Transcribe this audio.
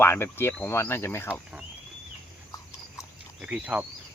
วานแบบเจี๊ยบผมว่าน่าจะไม่เข้า แต่พี่ชอบ